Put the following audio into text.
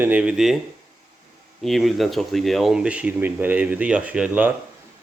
Evidir. 20 ildən çoxdur, ya 15-20 il belə evidir, yaşayırlar.